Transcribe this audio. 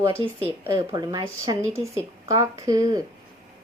วที่ 10 เออผลไม้ชนิดที่ 10 ก็คือ